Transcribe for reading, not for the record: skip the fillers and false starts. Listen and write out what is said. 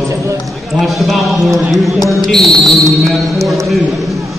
Watch the bout board, U14, moving to mat 4-2.